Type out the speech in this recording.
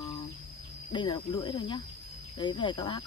Đây là độc lưỡi thôi nhá. Đấy, về các bác.